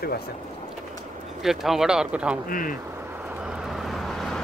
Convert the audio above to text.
गर्छ। एक ठाउँबाट अर्को ठाउँमा।